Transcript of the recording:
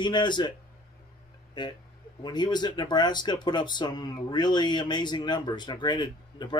Martinez, when he was at Nebraska, put up some really amazing numbers. Now, granted,